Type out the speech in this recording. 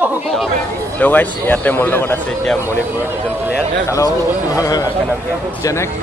তো গাইছ, ইয়াতে মোৰ লগত আছে এতিয়া মণিপুৰৰ দুজন প্লেয়াৰ। হেল্ল'। आपका नाम क्या है? জেনেক।